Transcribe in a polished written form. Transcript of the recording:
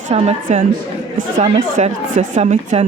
Саме серце, саме центр.